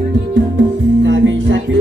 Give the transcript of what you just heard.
Na minsan.